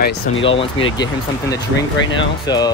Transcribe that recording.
All right, so Nidal wants me to get him something to drink right now. So